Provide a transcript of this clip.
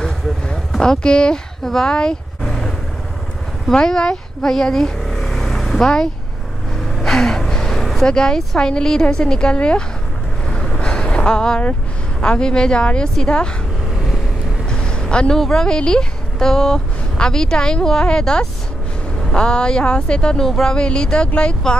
Okay bye bye bye भैया जी, bye. So guys finally इधर से निकल रही हूँ और अभी मैं जा रही हूँ सीधा नुब्रा वैली। तो अभी टाइम हुआ है 10। यहाँ से तो नुब्रा वैली तक लाइक।